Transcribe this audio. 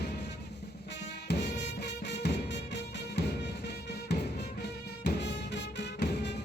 (no speech)